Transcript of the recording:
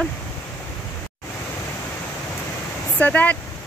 So that